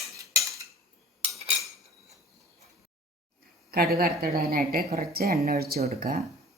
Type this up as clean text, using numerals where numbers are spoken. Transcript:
കടുക് വറുത്തിടാനായിട്ട് കുറച്ച് എണ്ണ ഒഴിച്ച് കൊടുക്കുക.